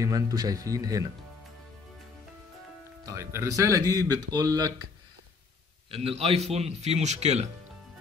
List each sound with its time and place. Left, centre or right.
0.0 s speech: centre
3.1 s speech: centre
5.9 s speech: right